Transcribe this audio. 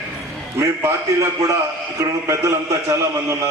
మేము పార్టీలో కూడా ఇక్కడ ఉన్న పెద్దలంతా చాలా మంది ఉన్నారు.